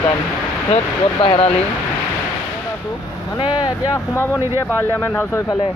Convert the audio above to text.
ধেত, ক'ত বা হেৰালি। ক'ত আছোঁ মানে এতিয়া সোমাব নিদিয়ে পাৰ্লিয়ামেণ্ট হাউচৰ ইফালে।